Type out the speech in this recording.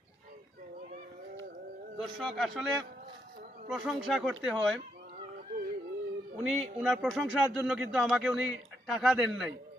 দর্শক, আসলে প্রশংসা করতে হয়, উনি উনার প্রশংসার জন্য কিন্তু আমাকে উনি টাকা দেন নাই।